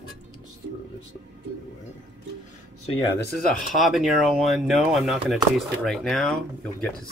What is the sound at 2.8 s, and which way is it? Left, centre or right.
Speech, left.